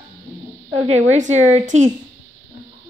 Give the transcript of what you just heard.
Okay, where's your teeth?